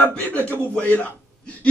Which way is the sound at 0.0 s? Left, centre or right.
Left.